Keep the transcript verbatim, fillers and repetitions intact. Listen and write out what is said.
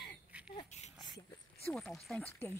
See, see what I was trying to tell you.